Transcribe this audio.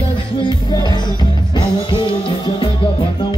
Sweet. Now we're cooling in Jamaica, but now.